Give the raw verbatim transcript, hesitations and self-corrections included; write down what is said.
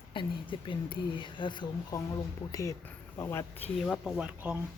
อันนี้จะเป็นที่สะสมของหลวงปู่เทศ ประวัติชีวประวัติของ